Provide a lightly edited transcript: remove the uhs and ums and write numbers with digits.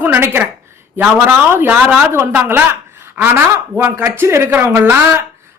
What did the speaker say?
நினைக்கிறேன். யாராவது வந்தாங்களா? ஆனா உன் கட்சியில் இருக்கிறவங்கெல்லாம்